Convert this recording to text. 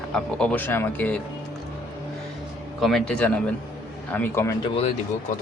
অবশ্যই আমাকে কমেন্টে জানাবেন, আমি কমেন্টে বলে দিব কত।